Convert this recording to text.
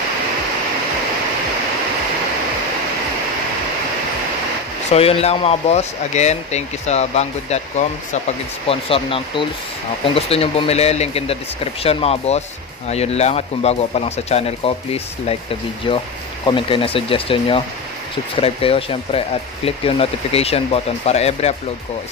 So yun lang mga boss. Again, thank you sa banggood.com sa pag-sponsor ng tools. Kung gusto nyo bumili, link in the description mga boss. Yun lang, at kung bago pa lang sa channel ko, please like the video, comment kayo ng suggestion nyo, subscribe kayo syempre, at click yung notification button para every upload ko.